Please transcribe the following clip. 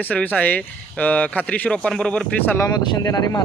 Service आहे. खात्रीशीर रोपांबरोबर free सल्ला मार्गदर्शन देणारी.